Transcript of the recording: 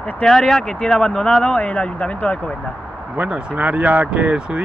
Este área que tiene abandonado el Ayuntamiento de Alcobendas. Bueno, es un área que en su